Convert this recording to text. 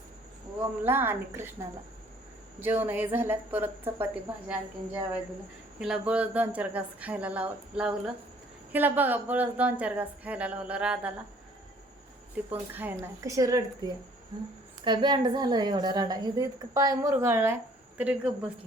ओमला आणि कृष्णाला. जेवण हे झाल्यात, परत चपाती भाजी आणखीन जेवाय दिलं. हिला बळच दोन चार घास खायला लावलं. हिला बघा, बळच दोन चार घास खायला लावलं राधाला, ती पण खायना. कशी रडते हं? काय बँड झालं एवढा रडा. हे इतकं पाय मुरगाळलाय तरी गप बसली.